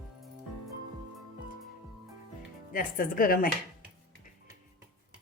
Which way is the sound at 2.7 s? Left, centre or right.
Left.